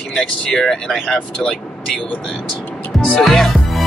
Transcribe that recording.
Team next year, and I have to like deal with it. So yeah.